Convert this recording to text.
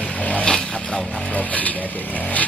มีใครมาบังคับเราครับ เราก็ดูแลตัวเอง